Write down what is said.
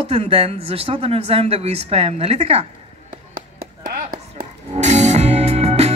Ден, защо да не вземем да го изпеем, нали така? Да.